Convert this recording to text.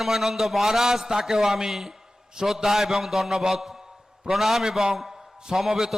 চিন্ময়ানন্দ মহারাজ, তাকেও আমি শ্রদ্ধা এবং ধন্যবাদ প্রণাম এবং সমবেত।